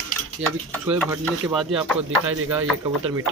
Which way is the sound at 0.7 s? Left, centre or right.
Centre.